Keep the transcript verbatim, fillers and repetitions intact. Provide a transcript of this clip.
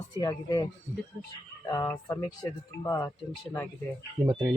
ಜಾಸ್ತಿ ಆಗಿದೆ. ಆ, ಸಮೀಕ್ಷೆದು ತುಂಬ ಟೆನ್ಷನ್ ಆಗಿದೆ. ನಿಮ್ಮ ಹತ್ರ.